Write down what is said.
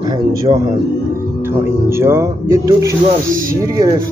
50 هم تا اینجا. یه 2 کیلو هم سیر.